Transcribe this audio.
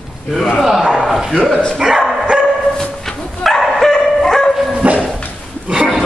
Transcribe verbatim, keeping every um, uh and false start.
Hyvä. Good.